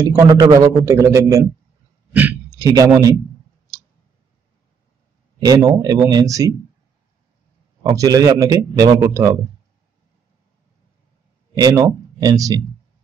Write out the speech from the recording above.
Conductor ব্যবহার করতে গেলে দেখবেন ঠিক এমনই NO এবং NC auxiliary আপনাকে ব্যবহার করতে হবে, NO NC।